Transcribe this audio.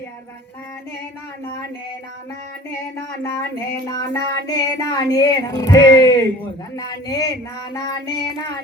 நானே நானே நானே நானே நானே நானே நானே நானே நானே.